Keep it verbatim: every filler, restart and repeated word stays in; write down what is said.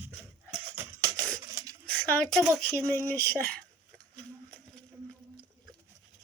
Saate bakayım en iyisi.